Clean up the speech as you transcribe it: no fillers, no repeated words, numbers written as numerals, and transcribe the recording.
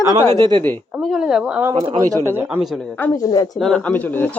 আমাকে যেতে দে। আমি চলে যাবো, আমার মতো। আমি চলে যাচ্ছি। আমি চলে যাচ্ছি। না না, আমি চলে যাচ্ছি।